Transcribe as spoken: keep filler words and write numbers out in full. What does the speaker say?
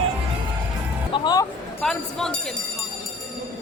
Oho, pan dzwonkiem dzwoni.